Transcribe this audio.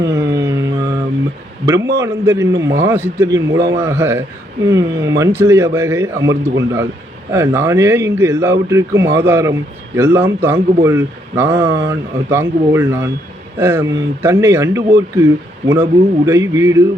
பிரம்மானந்தர் என்னும் மகாசித்தரின் மூலமாக மண் சிலையாக அமர்ந்து கொண்டாள். நானே இங்கு எல்லாவற்றிற்கும் ஆதாரம், எல்லாம் தாங்குபவள் நான். தன்னை அண்டுவோர்க்கு உணவு, உடை, வீடு,